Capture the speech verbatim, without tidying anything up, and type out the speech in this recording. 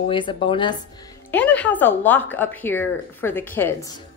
Always a bonus. And it has a lock up here for the kids.